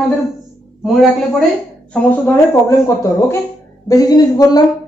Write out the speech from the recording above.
আমাদের মনে রাখলে পরে সমস্ত ধরনের প্রবলেম করতে পারবো। ওকে, বেশি জিনিস বললাম।